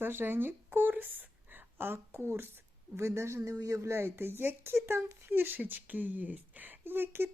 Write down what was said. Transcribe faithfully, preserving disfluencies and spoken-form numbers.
Жені курс. А курс, ви навіть не уявляєте, які там фішечки є, які.